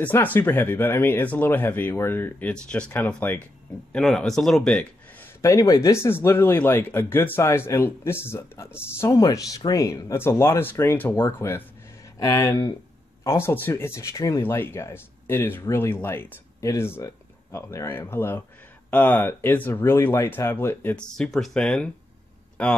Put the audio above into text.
It's not super heavy, but I mean, it's a little heavy where it's just kind of like, I don't know, it's a little big. But anyway, this is literally like a good size, and this is so much screen. That's a lot of screen to work with. And also too, it's extremely light, you guys. It is really light. It is, oh, there I am. Hello. It's a really light tablet. It's super thin.